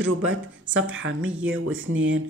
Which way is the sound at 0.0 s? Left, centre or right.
Right.